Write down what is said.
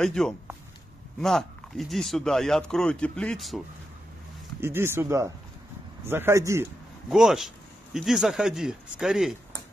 Пойдем. На, иди сюда, я открою теплицу. Иди сюда. Заходи. Гош, иди заходи, скорей.